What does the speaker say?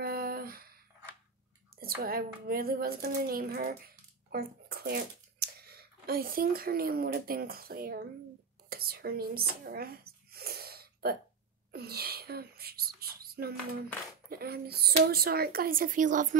That's what I really was going to name her. Or Claire. I think her name would have been Claire, because her name's Sarah. But, yeah, she's no more. I'm so sorry, guys, if you love